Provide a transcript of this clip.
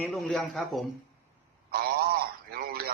งรุ่งเรืองครับผม อ๋อ รุ่งเรือง